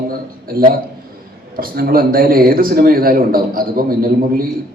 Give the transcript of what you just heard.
എല്ലാ പ്രശ്നങ്ങളും എന്തായാലും ഏത് സിനിമ ചെയ്താലും ഉണ്ടാവും. അതിപ്പോൾ മിന്നൽ മുരളി.